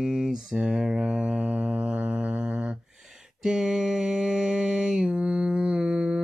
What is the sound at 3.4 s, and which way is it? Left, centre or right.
Mantra, centre.